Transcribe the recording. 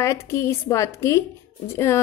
की इस बात की।